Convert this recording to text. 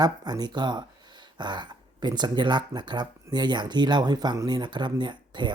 อันนี้ก็ เป็นสัญลักษณ์นะครับเนี่ยอย่างที่เล่าให้ฟังนี่นะครับเนี่ยแถว